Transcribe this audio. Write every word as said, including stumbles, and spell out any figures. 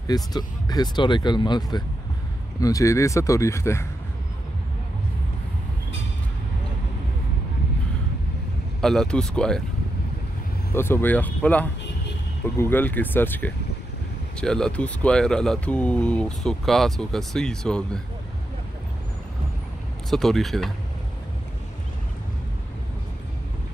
Historical ملک دی، نو چې دې څه تاریخ دی. الاتو Square تاسو به یې خپله په ګوګل کې search کړئ چې الاتو Square، الاتو سوکا سوکا څه حساب دی، څه تاریخ دی.